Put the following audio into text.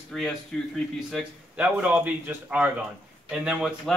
3s2, 3p6. That would all be just argon. And then what's left